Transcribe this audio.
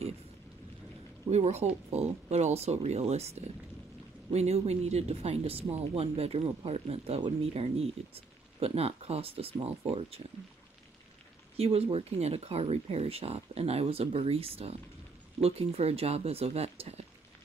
We were hopeful, but also realistic. We knew we needed to find a small one-bedroom apartment that would meet our needs, but not cost a small fortune. He was working at a car repair shop, and I was a barista, looking for a job as a vet tech.